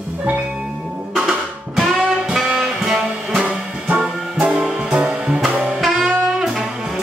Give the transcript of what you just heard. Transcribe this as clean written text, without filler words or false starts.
(no speech)